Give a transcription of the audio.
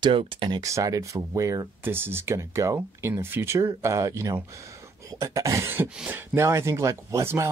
Stoked and excited for where this is going to go in the future. You know, now I think like, what's my